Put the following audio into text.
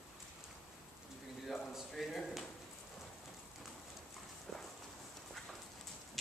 If you can do that one straighter.